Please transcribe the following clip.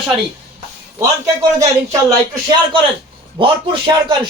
Sari 1K করে দেন ইনশাল্লাহ। একটু শেয়ার করেন, ভরপুর শেয়ার করেন।